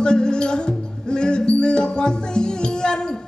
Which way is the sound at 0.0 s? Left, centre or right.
Left.